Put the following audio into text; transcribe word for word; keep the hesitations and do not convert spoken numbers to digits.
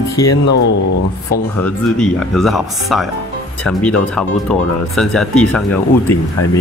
天哦，风和日丽啊，可是好晒哦。墙壁都差不多了，剩下地上跟屋顶还没。